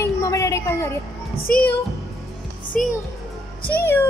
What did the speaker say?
मम्मा daddy के पास जा रही है। See you, see you, see you.